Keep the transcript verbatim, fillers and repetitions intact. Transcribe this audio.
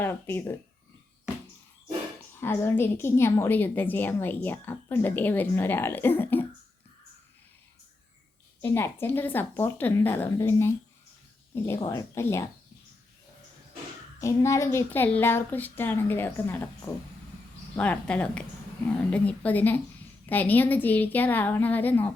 വളർത്തിയത്. അതുകൊണ്ട് എനിക്ക് ഇനി അമ്മോട് യുദ്ധം ചെയ്യാൻ വയ്യ. അപ്പം ഉണ്ട് ദേ വരുന്ന ഒരാൾ. പിന്നെ അച്ഛന്റെ ഒരു സപ്പോർട്ടുണ്ട്, അതുകൊണ്ട് പിന്നെ വലിയ കുഴപ്പമില്ല. എന്നാലും വീട്ടിലെല്ലാവർക്കും ഇഷ്ടമാണെങ്കിലൊക്കെ നടക്കൂ വളർത്തലൊക്കെ. അതുകൊണ്ട് ഇനിയിപ്പോൾ ഇതിനെ തനിയൊന്ന് ജീവിക്കാറാവണ വരെ നോക്കാം.